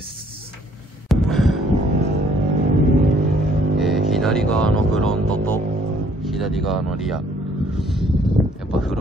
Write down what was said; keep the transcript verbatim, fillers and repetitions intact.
えー、左側のフロントと左側のリア、やっぱフロ